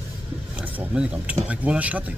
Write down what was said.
Ֆորմեն կամ թողեք, որ աշխատենք։